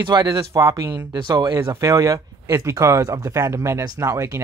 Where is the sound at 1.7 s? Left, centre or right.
Right.